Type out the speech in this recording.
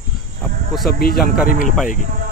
आपको सभी जानकारी मिल पाएगी।